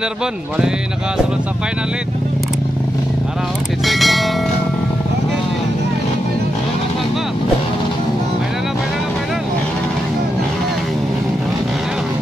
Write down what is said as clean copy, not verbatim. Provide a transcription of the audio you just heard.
Derbon, wala nakasulod sa final eight. Ara, oh, Titoy ko. Final na, final na, final.